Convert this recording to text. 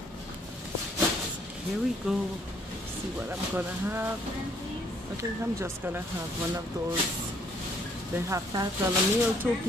So here we go. See what I'm gonna have. I think I'm just gonna have one of those. They have $5 meal, 2.